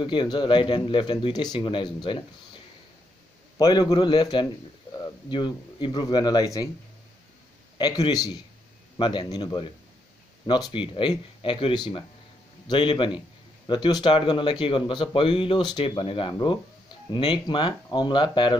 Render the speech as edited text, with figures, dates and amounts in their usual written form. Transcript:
के हुन्छ, right hand left hand दुइटै सिङ्क्रोनाइज हुन्छ, होइन? पहिलो कुरो लेफ्ट ह्यान्ड यो इम्प्रुभ गर्नलाई चाहिँ एक्युरेसीमा ध्यान दिनु पऱ्यो, not speed है, एक्युरेसीमा जहिले पनि। र त्यो स्टार्ट गर्नलाई के गर्नुपर्छ, पहिलो स्टेप भनेको हाम्रो नेकमा औँला प्यारल।